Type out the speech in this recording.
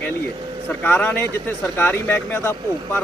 کہہ لئیے، سرکاراں نے جتھے سرکاری محکمیاں دا بھوگ بھر۔